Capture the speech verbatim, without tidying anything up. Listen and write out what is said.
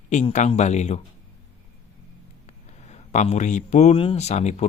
ingkang mbalelo. Pamurihipun sami.